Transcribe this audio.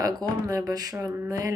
Огромное большое.